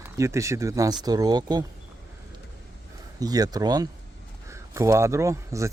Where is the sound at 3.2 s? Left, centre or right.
Centre.